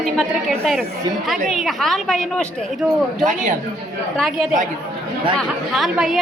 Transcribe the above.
ನಿಮ್ಮ ಹತ್ರ ಕೇಳ್ತಾ ಇರೋದು. ಹಾಗೆ ಈಗ ಹಾಲು ಬಾಯಿನೂ ಅಷ್ಟೇ, ಇದು ರಾಗಿ ಹಾಲು. ರಾಗಿ ಅದೇ. ರಾಗಿ. ಹಾಲು ಬಾಯಿ.